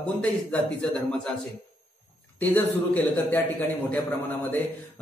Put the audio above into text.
कोणत्याही जातीचा धर्माचा असेल, ते जर सुरू केलं तर त्या ठिकाणी मोठ्या प्रमाणामध्ये.